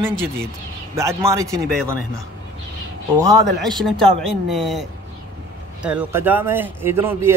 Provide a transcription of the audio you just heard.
من جديد بعد ما ريتني بيضا هنا. وهذا العش اللي متابعين القدامى يدرون بيه.